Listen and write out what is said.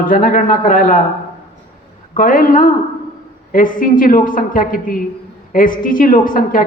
जनगणना करायला कळेल ना SCची लोकसंख्या किती, STची लोकसंख्या.